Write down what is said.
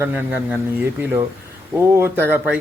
కళ్యాణ్ గారిని కానీ ఏపీలో ఓ తెగ పైకి.